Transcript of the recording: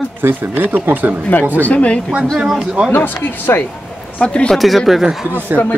Sem semente ou com semente? Não, com semente. Mas não, olha. Nossa, o que que é isso aí? Patrícia Preta. Patrícia.